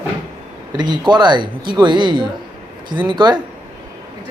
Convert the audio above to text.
এটা কি কড়াই? কি কই, কি জানি কয়?